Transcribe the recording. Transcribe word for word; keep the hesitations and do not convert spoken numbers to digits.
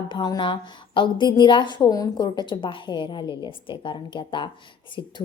भावना अगदी निराश होऊन कोर्टाच्या बाहेर आलेली असते, कारण की आता सिद्धू.